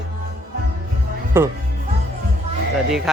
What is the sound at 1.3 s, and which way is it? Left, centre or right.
Speech, centre.